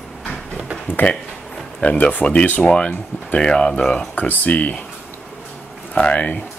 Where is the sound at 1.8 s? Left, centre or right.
Left.